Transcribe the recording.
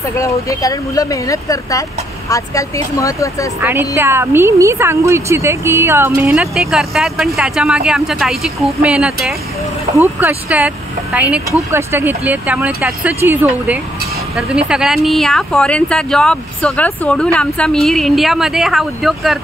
सगळं होऊ दे, कारण मुलं मेहनत करतात आजकाल, तेच महत्वाचं असतं. आणि त्या मी मी सांगू इच्छिते की मेहनत ते करतायत, पण त्याच्या मागे आमच्या ताईची खूप मेहनत आहे, खूप कष्ट आहेत. ताईने खूप कष्ट घेतले आहेत, त्यामुळे त्याचं चीज होऊ दे. तर तुम्ही सगळ्यांनी या फॉरेनचा जॉब सगळं सोडून आमचा मिहीर इंडियामध्ये हा उद्योग करतो.